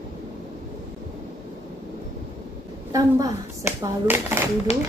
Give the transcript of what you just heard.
Tambah separuh sudu.